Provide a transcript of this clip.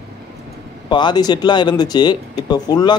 பாதி செட்லாம் இருந்துச்சு, இப்போ ஃபுல்லாக.